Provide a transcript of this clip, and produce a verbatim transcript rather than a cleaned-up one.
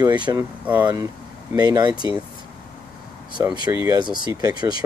Graduation on May nineteenth. So I'm sure you guys will see pictures from.